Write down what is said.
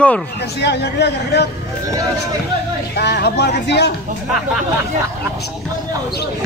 Score. Garcia, Garcia, Garcia. Habal Garcia.